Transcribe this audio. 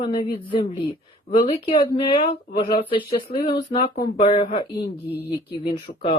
Від землі. Великий адмірал вважав це щасливим знаком берега Індії, який він шукав.